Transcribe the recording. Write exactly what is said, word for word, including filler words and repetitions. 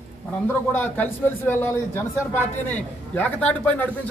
మనందరూ కూడా కలిసిమెలిసి వెళ్ళాలి. జనసేన పార్టీని ఏకతాటిపై నడిపించాలి.